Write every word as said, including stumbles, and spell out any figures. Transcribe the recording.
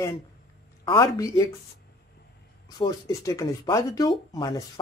And R B X force is taken as positive minus.